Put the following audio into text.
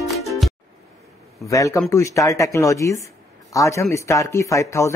Welcome to Star Technologies. आज हम star की 5000।